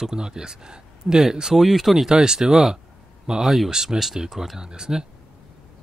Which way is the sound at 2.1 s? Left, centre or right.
Right.